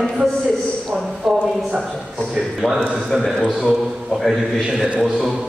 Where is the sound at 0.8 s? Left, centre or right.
Centre.